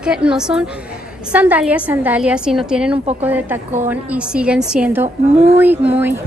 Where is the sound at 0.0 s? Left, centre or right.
Centre.